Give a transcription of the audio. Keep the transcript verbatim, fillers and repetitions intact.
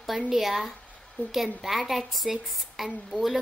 Pandya, who can bat at six and bowl a